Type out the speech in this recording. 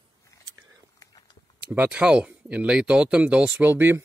But how? In late autumn those will be.